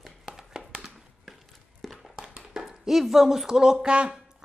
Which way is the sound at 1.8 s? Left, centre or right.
Centre.